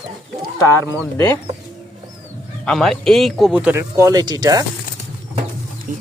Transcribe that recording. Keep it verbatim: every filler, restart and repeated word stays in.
তার মধ্যে আমার এই কবুতরের কোয়ালিটিটা।